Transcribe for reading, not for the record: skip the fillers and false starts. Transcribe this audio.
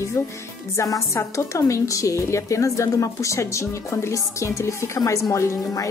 Desamassar totalmente ele, apenas dando uma puxadinha. Quando ele esquenta, ele fica mais molinho, mais